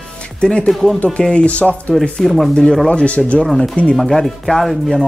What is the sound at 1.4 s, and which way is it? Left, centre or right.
Speech, left.